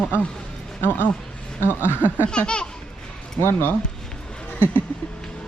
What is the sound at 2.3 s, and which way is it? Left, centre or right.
Laughter, left.